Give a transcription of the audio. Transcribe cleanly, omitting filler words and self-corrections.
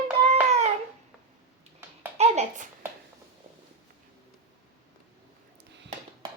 Evet.